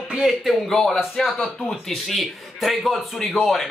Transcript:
Doppiette, un gol, ha segnato a tutti, sì, 3 gol su rigore.